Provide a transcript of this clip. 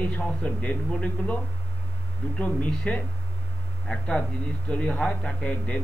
সমস্ত ডেড বডিগুলো দুটো মিশে একটা জিনিস তৈরি হয়, তাকে ডেড।